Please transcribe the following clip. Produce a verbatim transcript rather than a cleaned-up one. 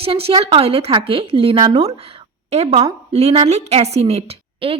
Essential অয়েলে থাকে linalool এবং লিনালিক অ্যাসিনেট। এই।